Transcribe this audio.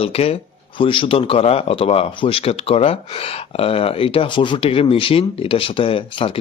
তেলকে পরিশোধন করা অথবা পরিষ্কার করা। এটা 440 মেশিন, এটার সাথে সার্কিট।